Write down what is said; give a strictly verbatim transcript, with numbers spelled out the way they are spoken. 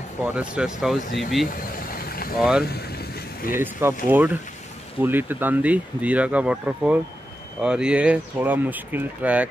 Forest rest house G B, और ये इसका बोर्ड कुलिट दांदी दीरा का वाटरफॉल, और ये थोड़ा मुश्किल ट्रैक।